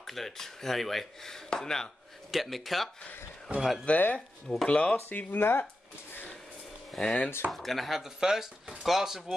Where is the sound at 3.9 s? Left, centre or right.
Left.